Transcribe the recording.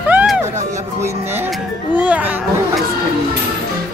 이 앞에 뭐 있네? 우와. 아이스크림.